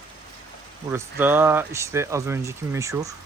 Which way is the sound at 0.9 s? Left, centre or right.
Centre.